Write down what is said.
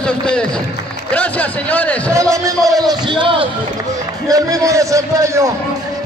A ustedes. Gracias, señores. Es la misma velocidad y el mismo desempeño.